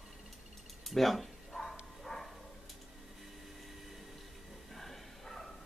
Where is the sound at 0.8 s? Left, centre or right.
Centre.